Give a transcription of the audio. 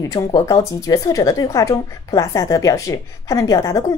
与中国高级决策者的对话中，普拉萨德表示，他们表达的共。